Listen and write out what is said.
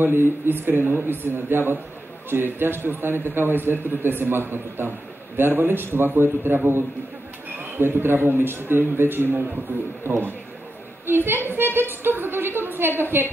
Искрено и се надяват, че тя ще остане такава и след като те се махнат оттам. Вярвали, че това, което трябва мечтите им, вече имало под отрова. И не се мислете, че тук задължително следва хепи.